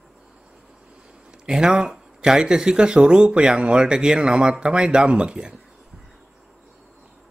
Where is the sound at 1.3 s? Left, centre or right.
Centre.